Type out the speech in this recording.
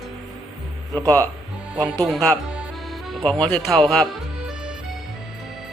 แล้วก็กวางตุ้งครับ แล้วก็หัวไชเท้าครับ